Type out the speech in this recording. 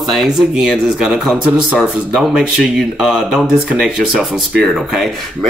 Things again is going to come to the surface. Don't make sure you don't disconnect yourself from spirit, okay?